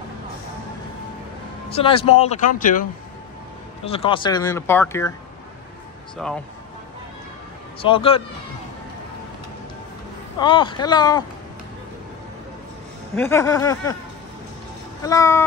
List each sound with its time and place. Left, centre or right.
1.7 s speech: centre
6.2 s speech: centre
7.8 s speech: centre
10.4 s speech: centre
13.1 s speech: centre
15.0 s speech: centre